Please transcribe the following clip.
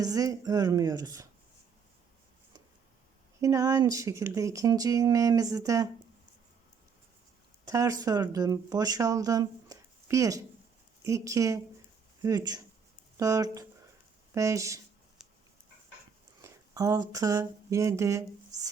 Örmüyoruz. Yine aynı şekilde ikinci ilmeğimizi de ters ördüm, boşaldım. 1 2 3 4 5 6 7.